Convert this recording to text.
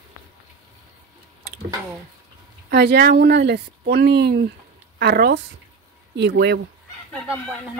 Allá unas les ponen arroz y huevo. No tan buenas.